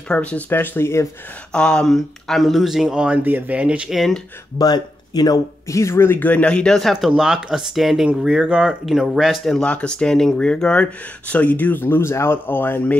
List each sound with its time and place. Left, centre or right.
0.1 s speech: centre
0.5 s speech: left
1.5 s speech: centre
3.9 s speech: centre
4.6 s speech: left
5.7 s speech: left